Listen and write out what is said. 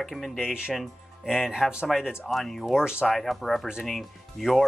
Recommendation and have somebody that's on your side help representing your